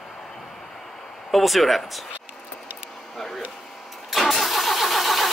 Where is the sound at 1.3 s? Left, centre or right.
Centre.